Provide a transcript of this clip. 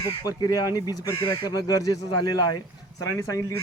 प्रक्रिया आणि बीज प्रक्रिया करणं गरजेचं झालेलं आहे. सरांनी सांगितले.